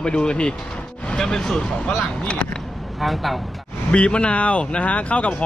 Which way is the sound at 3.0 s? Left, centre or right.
Centre.